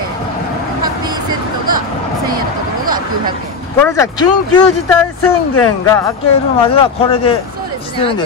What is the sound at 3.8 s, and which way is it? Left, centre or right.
Speech, centre.